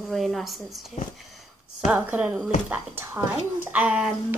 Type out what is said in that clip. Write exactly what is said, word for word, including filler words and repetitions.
Really nice sensitive. So I couldn't leave that behind. Um.